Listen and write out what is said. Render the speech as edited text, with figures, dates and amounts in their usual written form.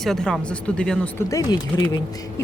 Грам за 199 гривень. І